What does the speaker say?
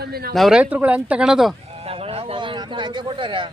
ನಾವು ರೈತರುಗಳು ಹೆಂಗೆ ತಗೊಳೋದು?